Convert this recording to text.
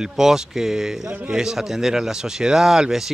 El POS que es atender a la sociedad, al vecino.